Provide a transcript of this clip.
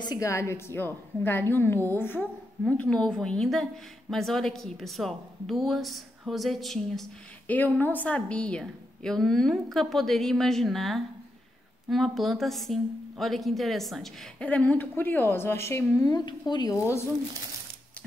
Esse galho aqui, ó, um galinho novo, muito novo ainda, mas olha aqui, pessoal, duas rosetinhas. Eu não sabia, eu nunca poderia imaginar uma planta assim. Olha que interessante. Ela é muito curiosa, eu achei muito curioso.